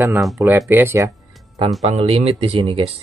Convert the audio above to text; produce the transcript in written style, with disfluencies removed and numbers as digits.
60 fps ya, tanpa ngelimit di sini guys.